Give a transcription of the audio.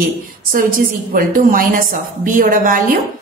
So which is equal to minus of B ஓட value.